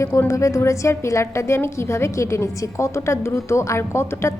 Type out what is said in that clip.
কোনভাবে ধরেছি আর পিলারটা দিয়ে আমি কিভাবে কেটে নিচ্ছি, কতটা দ্রুত আর কতটা।